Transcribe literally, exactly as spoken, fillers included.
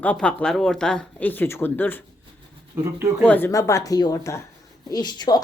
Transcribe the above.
Kapaklar orada iki üç gündür Durup döküyor. gözüme batıyor orada. İş çok.